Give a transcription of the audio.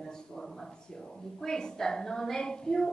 Trasformazioni. Questa non è più